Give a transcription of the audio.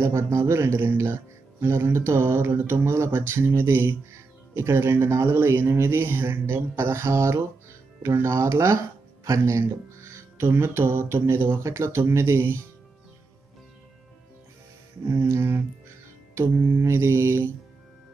14, 2 రెండుల, మళ్ళీ 2తో 2 తొమ్మిదిల 18, ఇక్కడ 2 నాలుగుల 8, 2 16, 2 ఆరుల 12, 9తో 9 ఒకట్ల 9, 9.